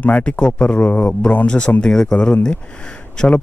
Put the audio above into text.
మ్యాటిక్ copper bronze something ఏదో colour ఉంది. చాలా.